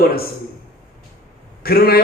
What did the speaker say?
버렸습니다. 그러나요?